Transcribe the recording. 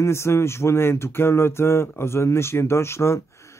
Ich wohne in Türkei, Leute, also nicht in Deutschland.